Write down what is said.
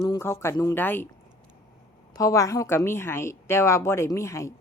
นุ่งเขาก็นุ่งได้ เพราะว่าเฮาก็มีให้ แต่ว่าบ่ได้มีให้